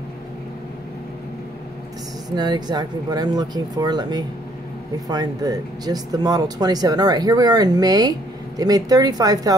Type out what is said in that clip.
This is not exactly what I'm looking for. Let me find just the model 27. All right, here we are in May. They made 35,000.